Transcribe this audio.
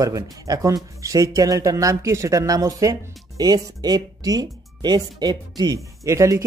পারবেন। এখন সেই চ্যানেলটার নাম কি? সেটার নাম হচ্ছে SFT। এটা লিখে।